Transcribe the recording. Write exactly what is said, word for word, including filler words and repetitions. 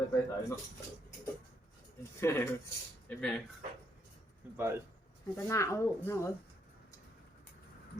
ไปสายเนาะ ไอ้แม่ ไอ้แม่ ไป มันก็น่าเอาลูกเนาะเอ้ย